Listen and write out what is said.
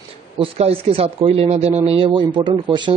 उसका इसके साथ कोई लेना देना नहीं है। वो इंपॉर्टेंट क्वेश्चन।